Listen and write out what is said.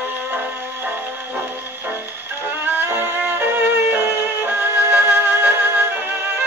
(no speech)